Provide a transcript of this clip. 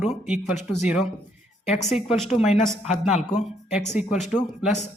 Equals to 0, x equals to -14, x equals to plus.